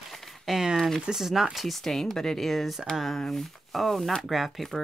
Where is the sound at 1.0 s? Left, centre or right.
Centre.